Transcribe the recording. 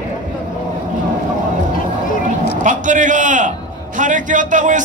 박근혜가 탄핵되었다고 해서.